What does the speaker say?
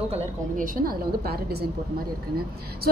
Colour combination, அதில் வந்து farad design போட்ட மாதிரி இருக்குங்க. ஸோ.